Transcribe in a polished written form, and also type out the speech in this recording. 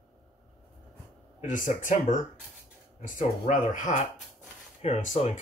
It is September and still rather hot here in Southern